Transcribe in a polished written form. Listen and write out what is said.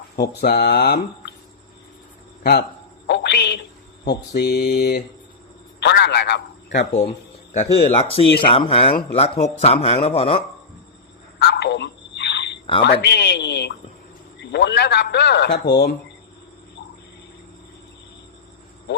63 ครับ 64 64 เท่านั้นแหละครับ ครับผม ก็คือหลักสี่สามหาง หลักหกสามหางนะพ่อเนาะ ครับผม เอาบัด วันนี้บนนะครับเด้อ ครับผม